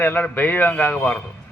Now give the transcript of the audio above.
ಎಲ್ಲರೂ ಬೇಯುವಂಗಾಗಬಾರ್ದು.